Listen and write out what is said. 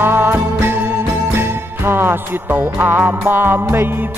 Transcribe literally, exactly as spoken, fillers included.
他說道阿媽未。